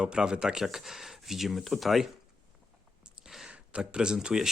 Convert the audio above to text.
Oprawy, tak jak widzimy tutaj. Tak prezentuje